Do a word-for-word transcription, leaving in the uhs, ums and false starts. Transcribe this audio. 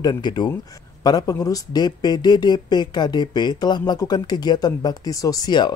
Dan gedung, para pengurus D P D D P K D P telah melakukan kegiatan bakti sosial.